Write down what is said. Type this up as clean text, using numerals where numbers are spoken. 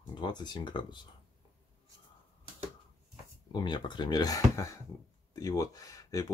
27 градусов. У меня, по крайней мере. И вот. И